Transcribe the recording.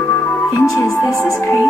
Finches, this is crazy.